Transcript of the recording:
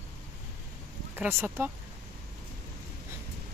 Красота.